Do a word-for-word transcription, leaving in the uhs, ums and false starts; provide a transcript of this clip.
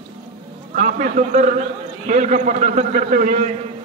काफी सुंदर खेल का प्रदर्शन करते हुए।